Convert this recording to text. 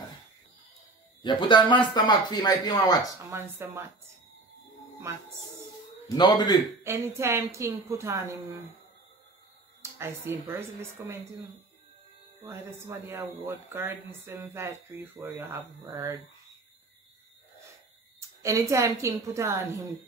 You put on Monster Mac for my team and watch. A monster mat. Mats. No, baby. Anytime King put on him, I see him person is commenting. Why does somebody have what garden 7534 you have heard? Anytime King put on him.